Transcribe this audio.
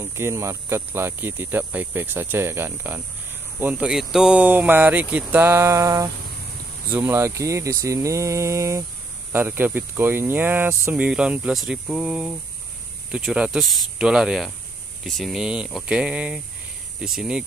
Mungkin market lagi tidak baik-baik saja ya kan. Untuk itu mari kita zoom lagi di sini. Harga Bitcoinnya 19.700 dolar ya. Di sini oke. Di sini.